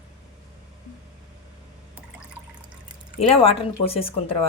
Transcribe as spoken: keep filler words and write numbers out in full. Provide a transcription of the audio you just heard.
ఇలా వాటర్ని పోసేసుకున్న తర్వాత.